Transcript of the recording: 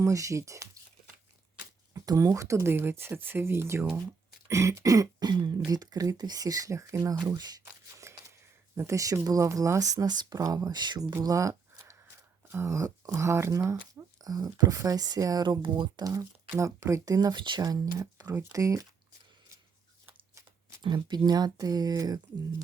Допоможіть тому, хто дивиться це відео, відкрити всі шляхи на гроші, на те, щоб була власна справа, щоб була гарна професія, робота, пройти навчання, пройти, підняти.